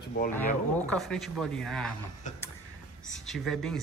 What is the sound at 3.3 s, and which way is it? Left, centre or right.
Speech, centre.